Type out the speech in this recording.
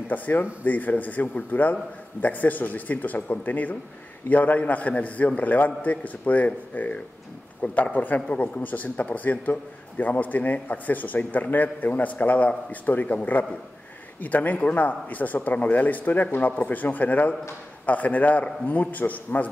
De diferenciación cultural, de accesos distintos al contenido, y ahora hay una generalización relevante que se puede contar, por ejemplo, con que un 60%, digamos, tiene accesos a Internet en una escalada histórica muy rápida. Y también con una, y esta es otra novedad de la historia, con una propensión general a generar muchos más.